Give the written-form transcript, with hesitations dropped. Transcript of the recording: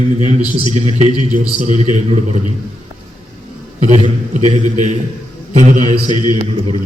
എന്ന് ഞാൻ വിശ്വസിക്കുന്ന KG George sir ഒരിക്കൽ എന്നോട് പറഞ്ഞു. അദ്ദേഹം അദ്ദേഹത്തിന്റെ തനതായ ശൈലിയിൽ എന്നോട് പറഞ്ഞു.